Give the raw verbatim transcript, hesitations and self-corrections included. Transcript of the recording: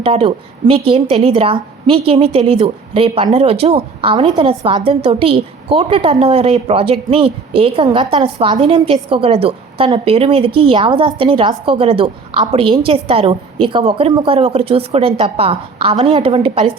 ఉంటారు. మీకేం తెలీదురా, మీకేమీ తెలీదు. రేపన్న రోజు అవని తన స్వార్థంతో కోట్ల టర్నోవర్ అయ్యే ప్రాజెక్ట్ని ఏకంగా తన స్వాధీనం చేసుకోగలదు. తన పేరు మీదకి యావదాస్తిని రాసుకోగలదు. అప్పుడు ఏం చేస్తారు? ఇక ఒకరి ముఖరు ఒకరు చూసుకోవడం తప్ప అవని అటువంటి పరిస్థితి.